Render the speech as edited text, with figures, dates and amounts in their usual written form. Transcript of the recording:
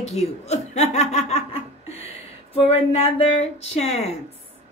You for another chance.